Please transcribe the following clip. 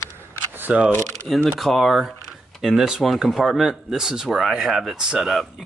So in the car, in this one compartment, this is where I have it set up. You